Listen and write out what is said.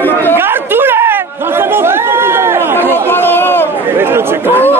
Kartule!